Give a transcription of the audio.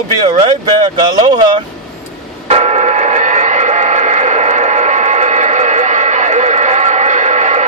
Be right back. Aloha.